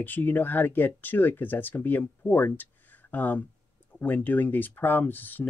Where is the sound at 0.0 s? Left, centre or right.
Left.